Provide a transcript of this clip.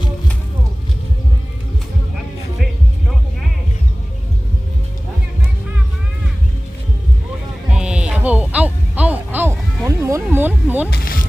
นี่โอ้โห เอาเอาเอาหมุนหมุนหมุนหมุน